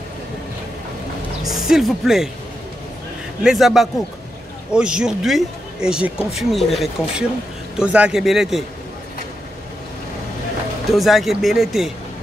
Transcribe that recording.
S'il vous plaît, les Abakouk, aujourd'hui, et je confirme, je le reconfirme, tozalaka ebele te. Tozalaka ebele te.